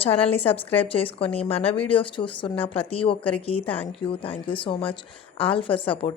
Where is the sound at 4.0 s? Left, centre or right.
Left.